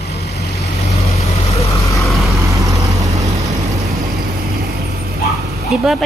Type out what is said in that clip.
Di ba?